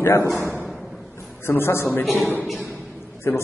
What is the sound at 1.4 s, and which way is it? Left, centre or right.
Speech, left.